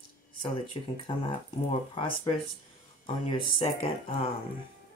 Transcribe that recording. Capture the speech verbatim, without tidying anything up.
so that you can come out more prosperous on your second um,